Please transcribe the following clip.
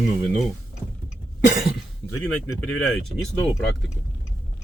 Новину. Взагалі навіть не перевіряючи ні судову практику.